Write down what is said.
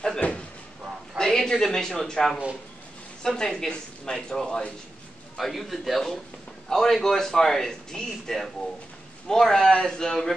That's better. The interdimensional travel sometimes gets my throat all itchy. Are you the devil? I wouldn't go as far as the devil. More as the